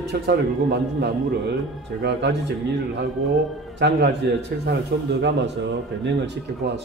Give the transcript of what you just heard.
철사를 걸고 만든 나무를 제가 가지 정리를 하고 장가지에 철사를 좀 더 감아서 변형을 시켜 보았습니다.